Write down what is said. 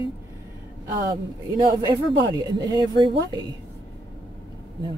You know, of everybody in every way. No.